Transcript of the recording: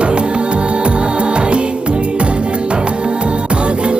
எங்கள் அகல்யா.